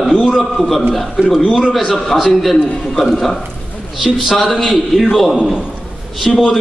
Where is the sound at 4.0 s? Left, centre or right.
Centre.